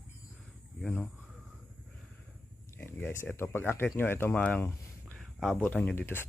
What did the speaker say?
Yun, oh. Ayan guys, ito pag akyat nyo, ito mang aabutan nyo dito sa